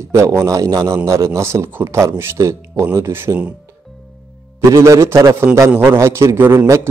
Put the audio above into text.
ve ona inananları nasıl kurtarmıştı onu düşün. Birileri tarafından horhakir görülmekle